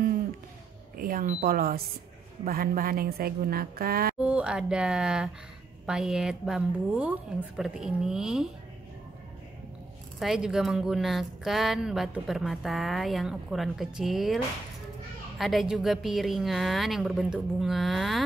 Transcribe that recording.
Yang polos. Bahan-bahan yang saya gunakan ada payet bambu yang seperti ini. Saya juga menggunakan batu permata yang ukuran kecil. Ada juga piringan yang berbentuk bunga.